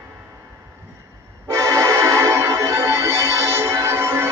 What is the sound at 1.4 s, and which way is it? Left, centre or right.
Music, right.